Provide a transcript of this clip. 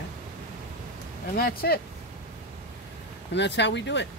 And that's it. And that's how we do it.